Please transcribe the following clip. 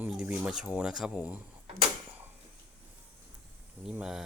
มีรีวิวมาโชว์นะครับผม วันนี้มา